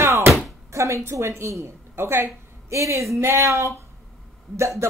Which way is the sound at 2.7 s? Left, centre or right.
Right.